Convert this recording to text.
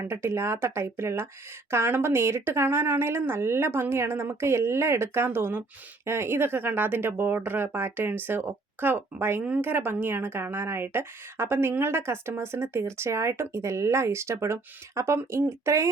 കണ്ടിട്ടില്ലാത്ത ടൈപ്പിലുള്ള, കാണുമ്പോൾ നേരിട്ട് കാണാനാണേലും നല്ല ഭംഗിയാണ്. നമുക്ക് എല്ലാം എടുക്കാൻ തോന്നും. ഇതൊക്കെ കണ്ട അതിന്റെ ബോർഡർ പാറ്റേൺസ് ഒക്കെ ഭയങ്കര ഭംഗിയാണ് കാണാനായിട്ട്. അപ്പം നിങ്ങളുടെ കസ്റ്റമേഴ്സിന് തീർച്ചയായിട്ടും ഇതെല്ലാം ഇഷ്ടപ്പെടും. അപ്പം ഇത്രയും.